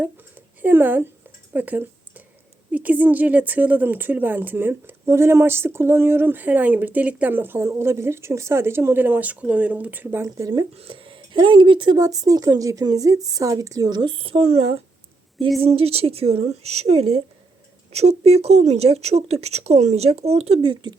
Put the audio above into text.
Hemen bakın iki zincirle tığladım tülbentimi. Model amaçlı kullanıyorum. Herhangi bir deliklenme falan olabilir. Çünkü sadece model amaçlı kullanıyorum bu tülbentlerimi. Herhangi bir tığ battısını ilk önce ipimizi sabitliyoruz. Sonra bir zincir çekiyorum. Şöyle çok büyük olmayacak, çok da küçük olmayacak. Orta büyüklükte.